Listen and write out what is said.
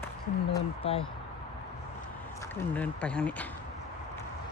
ขึ้นเนินไป ขึ้นเนินไปทางนี้